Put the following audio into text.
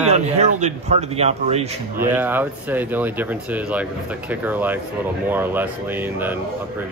Unheralded part of the operation, right? Yeah, I would say the only difference is like if the kicker likes a little more or less lean than a previous.